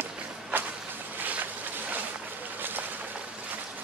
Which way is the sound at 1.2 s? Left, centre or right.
Right.